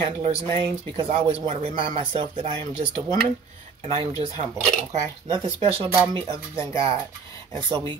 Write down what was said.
Handlers' names because I always want to remind myself that I am just a woman and I am just humble, okay? Nothing special about me other than God. And so we